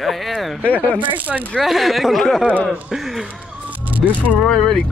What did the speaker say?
I am. You're the first one drugged. This one Roy already.